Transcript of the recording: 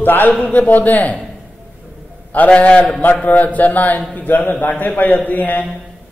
दाल कुल के पौधे हैं, अरहर, मटर, चना, इनकी जड़ में गांठें पाई जाती हैं।